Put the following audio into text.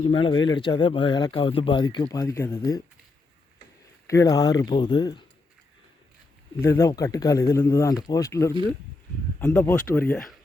மேலே வெயில் அடித்தாதான் ஏலக்காய் வந்து பாதிக்கும், பாதிக்காதது. கீழே ஆறு போகுது. இந்த இதுதான் கட்டுக்கால். இதுலேருந்து தான் அந்த போஸ்ட்லேருந்து அந்த போஸ்ட் வரைய.